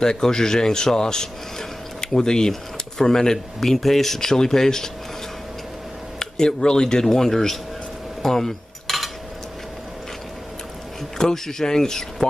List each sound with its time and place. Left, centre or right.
0.0 s speech: centre
6.1 s speech: centre
8.2 s a sound: centre
11.1 s speech: centre